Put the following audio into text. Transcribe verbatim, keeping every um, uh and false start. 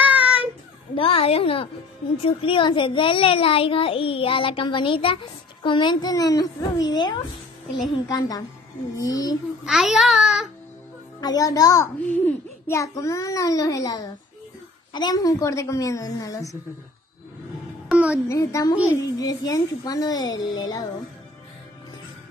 No, adiós no. Suscríbanse, denle like y a la campanita. Comenten en nuestros videos que les encantan. Y adiós. Adiós, no. Ya, comémonos los helados. Haremos un corte comiéndonos. Estamos recién chupando el helado.